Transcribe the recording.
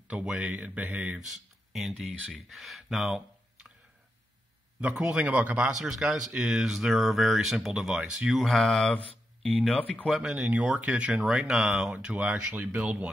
the way it behaves in DC. Now, the cool thing about capacitors, guys, is they're a very simple device. You have enough equipment in your kitchen right now to actually build one.